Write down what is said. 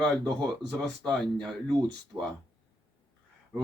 Зростання людства.